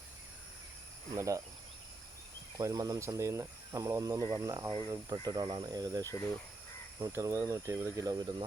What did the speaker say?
ഇന്നലെ കുഴൽമന്ദം ചന്തയിൽ നിന്ന് നമ്മൾ ഒന്നെന്ന് പറഞ്ഞ ആളുകൾപ്പെട്ട ഒരാളാണ്. ഏകദേശം ഒരു 160-170 കിലോ വരുന്ന.